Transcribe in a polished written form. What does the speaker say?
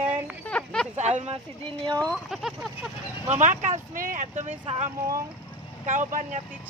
This is Alma Sidinho. Mamakas mi at mi sa among kauban nga teacher.